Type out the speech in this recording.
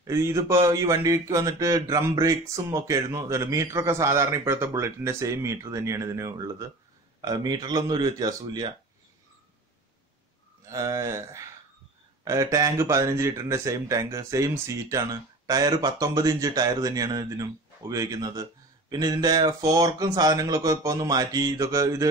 ഇതിപ്പോ ഈ വണ്ടിക്ക് വന്നിട്ട് ഡ്രം ബ്രേക്സും ഒക്കെ ആയിരുന്നു. മീറ്ററൊക്കെ സാധാരണ ഇപ്പോഴത്തെ ബുള്ളറ്റിന്റെ സെയിം മീറ്റർ തന്നെയാണ് ഇതിന് ഉള്ളത്. മീറ്ററിലൊന്നും ഒരു വ്യത്യാസമില്ല. ടാങ്ക് 15 ലിറ്ററിന്റെ same tank, same സീറ്റാണ്. Tyre 19 inch tyre തന്നെയാണ് ഇതിനും ഉപയോഗിക്കുന്നത്. പിന്നെ ഇതിന്റെ ഫോർക്കും സാധനങ്ങളൊക്കെ ഇപ്പൊ ഒന്ന് മാറ്റി. ഇത്.